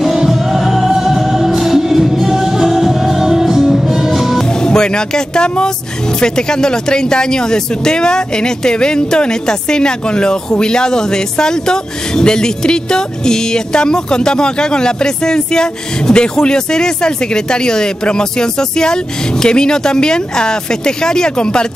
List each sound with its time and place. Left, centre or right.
0.0 s music: centre
4.5 s speech: centre